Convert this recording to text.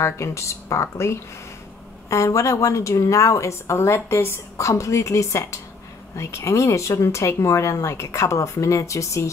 And sparkly. And what I want to do now is let this completely set. Like, I mean, it shouldn't take more than like a couple of minutes. You see